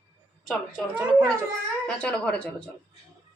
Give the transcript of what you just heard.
চলো চলো চলো ঘরে চলো। হ্যাঁ চলো ঘরে চলো চলো।